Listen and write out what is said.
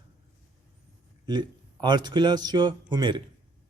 Articulatio humeri.